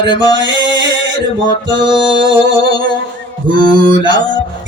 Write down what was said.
মায়ের মতো। গোলাপ।